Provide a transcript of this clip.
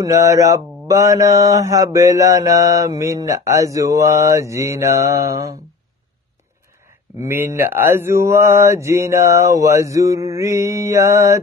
ربنا هب لنا من أزواجنا وذرياتنا.